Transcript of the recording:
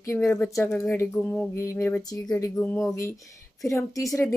कि मेरे बच्चा का घड़ी गुम होगी, मेरे बच्चे की घड़ी गुम होगी। फिर हम तीसरे दिन।